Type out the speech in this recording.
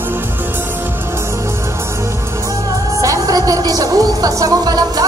Sempre per Deja Vu, facciamo un bel applauso.